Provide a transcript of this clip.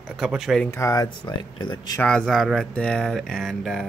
A couple trading cards, like there's a Charizard right there, and